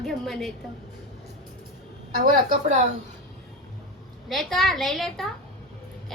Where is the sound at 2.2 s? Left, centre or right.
Right.